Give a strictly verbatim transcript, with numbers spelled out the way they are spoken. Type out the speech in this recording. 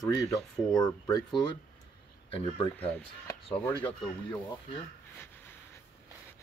three point four brake fluid and your brake pads. So I've already got the wheel off here.